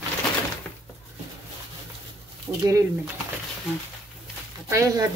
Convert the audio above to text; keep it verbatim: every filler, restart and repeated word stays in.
وديري الملح، عطية هاد.